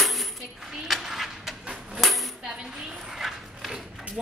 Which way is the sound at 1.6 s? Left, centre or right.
Right.